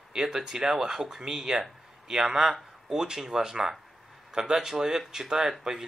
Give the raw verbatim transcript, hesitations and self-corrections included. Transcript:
Это тилява хукмия, и она очень важна. Когда человек читает.